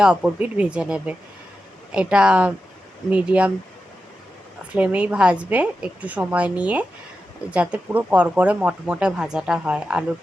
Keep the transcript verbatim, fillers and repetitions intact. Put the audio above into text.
অপর পিঠ ভেজে নেবে। এটা মিডিয়াম ফ্লেমেই ভাজবে একটু সময় নিয়ে, যাতে পুরো কড়কড়ে মটমটে ভাজাটা হয় আলুর।